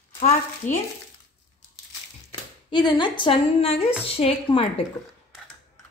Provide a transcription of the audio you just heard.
ಹಾಕಿ ಇದನ್ನು ಚೆನ್ನಾಗಿ ಶೇಕ್ ಮಾಡಬೇಕು.